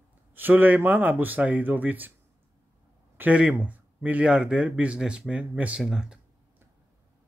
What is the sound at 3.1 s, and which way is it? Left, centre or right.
Speech, centre.